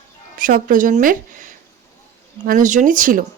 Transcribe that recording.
সব প্রজন্মের মানুষজনই ছিল।